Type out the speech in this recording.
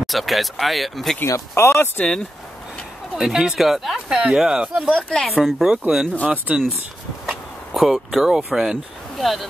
What's up, guys? I am picking up Austin, and he's got, yeah, from Brooklyn. From Brooklyn, Austin's quote girlfriend. Got a